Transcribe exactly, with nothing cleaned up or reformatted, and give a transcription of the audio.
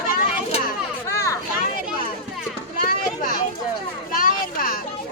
தொள்ளாயிரம் ரூபா, தொள்ளாயிரம் ரூபா, தொள்ளாயிரம் ரூபா.